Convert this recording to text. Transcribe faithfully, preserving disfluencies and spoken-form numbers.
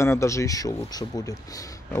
Наверное, даже еще лучше будет.